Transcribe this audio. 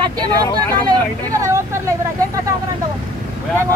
කට්ටියම off කරලා ඉවරයි, off කරලා ඉවරයි. දැන් කතා කරන්න ඕන.